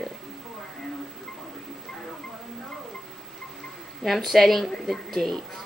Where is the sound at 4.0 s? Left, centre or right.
Centre.